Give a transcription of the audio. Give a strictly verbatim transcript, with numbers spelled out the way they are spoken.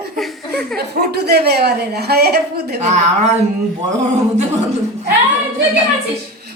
ফুটু দেবে এবারে না, এ ফু দেবে। আমরা বড় বড় মুখে। এই, তুই কি বলছিস?